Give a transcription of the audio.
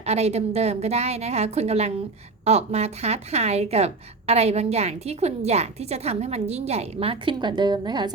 อะไรเดิมๆก็ได้นะคะ คุณกำลังออกมาท้าทายกับอะไรบางอย่างที่คุณอยากที่จะทำให้มันยิ่งใหญ่มากขึ้นกว่าเดิมนะคะ